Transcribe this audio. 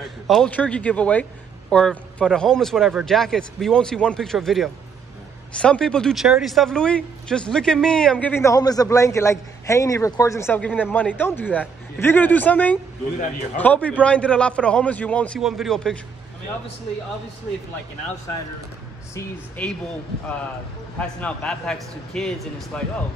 A whole turkey giveaway, or for the homeless, whatever, jackets, but you won't see one picture or video. Some people do charity stuff, Louis. Just look at me, I'm giving the homeless a blanket. Like Haney records himself giving them money. Don't do that. If you're going to do something, Kobe Bryant did a lot for the homeless. You won't see one video or picture. I mean, obviously, if like an outsider sees Abel passing out backpacks to kids, and it's like, oh,